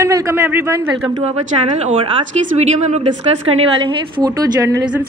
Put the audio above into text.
Welcome everyone, welcome to our channel. और आज की इस वीडियो में हम लोग डिस्कस करने वाले हैं फोटो जर्नलिज्म।